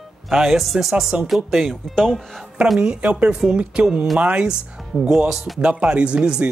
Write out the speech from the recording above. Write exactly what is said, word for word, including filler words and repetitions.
Tá? Essa sensação que eu tenho. Então, para mim, é o perfume que eu mais gosto da Paris Elysée.